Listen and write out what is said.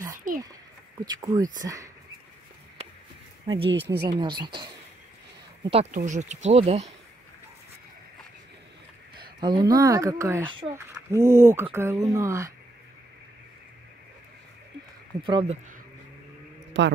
Кучкуются. Надеюсь, не замерзнут. Ну так-то уже тепло, да? А луна какая? О, какая луна! Ну, правда, пар.